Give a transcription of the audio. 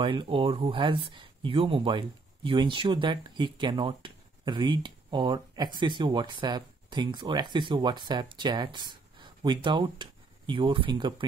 Or who has your mobile, you ensure that he cannot read or access your WhatsApp things or access your WhatsApp chats without your fingerprint.